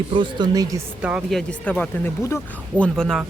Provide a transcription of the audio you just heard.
Просто не дістав, я діставати не буду. Он вона.